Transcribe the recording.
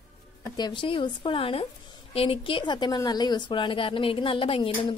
അത്യാവശ്യം യൂസ്ഫുൾ ആണ്. എനിക്ക് സത്യം പറഞ്ഞാൽ നല്ല യൂസ്ഫുൾ ആണ്. കാരണം എനിക്ക് നല്ല ഭംഗിയിലൊന്നും.